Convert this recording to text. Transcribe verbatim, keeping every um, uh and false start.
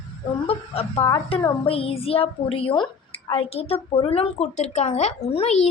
ரொம்ப பாட்டு ரொம்ப ஈஸியாக புரியும். அதுக்கேற்ற பொருளும் கொடுத்துருக்காங்க. இன்னும்.